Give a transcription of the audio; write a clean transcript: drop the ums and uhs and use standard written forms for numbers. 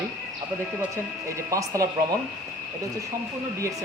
আপনারা দেখতে পাচ্ছেন এই যে পাঁচতলা ভ্রমণ, এটা হচ্ছে সম্পূর্ণ ডিএক্সএন।